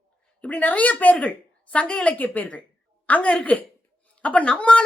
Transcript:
இப்படி நிறைய பேர்கள், சங்க இலக்கிய பேர்கள் அங்க இருக்கு. அப்ப நம்ம